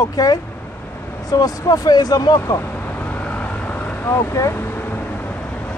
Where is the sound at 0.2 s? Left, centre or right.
Left.